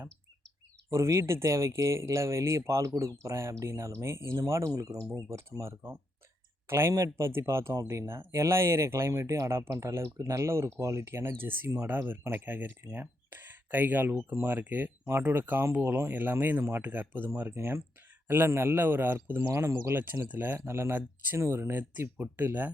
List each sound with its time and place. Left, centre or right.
0.9 s speech: right